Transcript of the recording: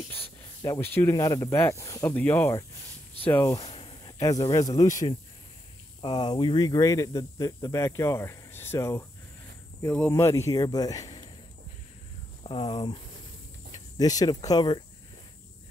That was shooting out of the back of the yard. So as a resolution, we regraded the backyard. So get a little muddy here, but this should have covered.